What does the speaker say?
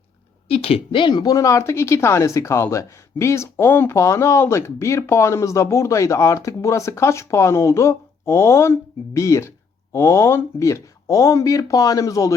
2 değil mi? Bunun artık 2 tanesi kaldı. Biz 10 puanı aldık. 1 puanımız da buradaydı. Artık burası kaç puan oldu? 11. 11. 11 puanımız oldu.